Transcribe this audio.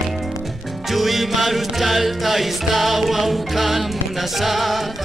Chuymarus challtaystawa ukham munasaxa.